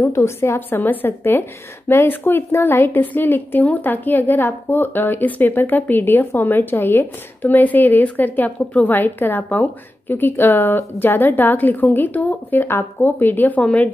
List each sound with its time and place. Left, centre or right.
0.1 s a woman's voice: left; by 13.9 s centre